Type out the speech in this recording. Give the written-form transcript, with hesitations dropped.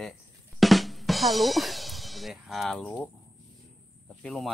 Halu. Gede halu. Tapi lumayan.